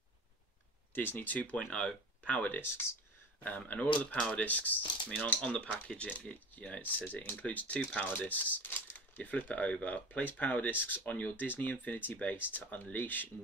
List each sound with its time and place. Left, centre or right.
0.9 s speech: left
2.6 s speech: left
3.4 s speech: left